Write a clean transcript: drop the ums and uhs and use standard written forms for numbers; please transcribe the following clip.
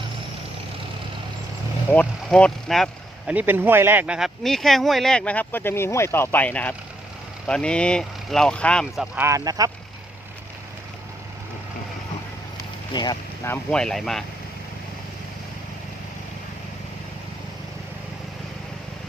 โหดโหดนะครับ อันนี้เป็นห้วยแรกนะครับ นี่แค่ห้วยแรกนะครับ ก็จะมีห้วยต่อไปนะครับ ตอนนี้เราข้ามสะพานนะครับ นี่ครับ น้ำห้วยไหลมา